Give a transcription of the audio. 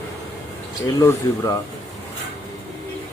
Yellow zebra.